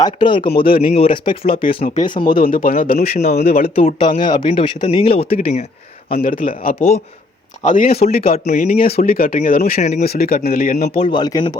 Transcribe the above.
ஆக்டராக இருக்கும்போது நீங்கள் ஒரு ரெஸ்பெக்ட்ஃபுல்லாக பேசணும். பேசும்போது வந்து பார்த்தீங்கன்னா தனுஷ் வந்து வளர்த்து விட்டாங்க அப்படின்ற விஷயத்த நீங்களே ஒத்துக்கிட்டீங்க அந்த இடத்துல. அப்போது அதை ஏன் சொல்லி காட்டணும்? நீங்கள் ஏன் சொல்லி காட்டுறீங்க? தனுஷ் என்றைக்குமே சொல்லி காட்டினது இல்லை. என்ன போல் வாழ்க்கைன்னு.